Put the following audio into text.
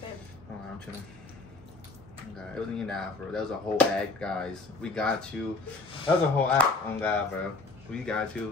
Hold on, I'm chilling. Okay, it wasn't even that, bro. That was a whole act, guys. We got you. That was a whole act on God, bro. We got you.